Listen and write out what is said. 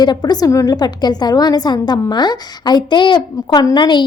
వెళ్ళేటప్పుడు సున్నుండలు పట్టుకెళ్తారు అనేసి అందమ్మ. అయితే కొన్న నెయ్యి.